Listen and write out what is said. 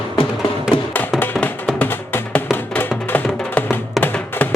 (no speech)